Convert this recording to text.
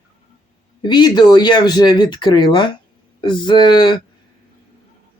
Відео я вже відкрила з.